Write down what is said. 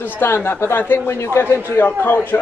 Understand that, but I think when you get into your culture.